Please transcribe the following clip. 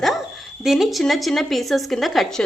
దీన్ని చిన్న చిన్న పీసెస్ కింద కట్.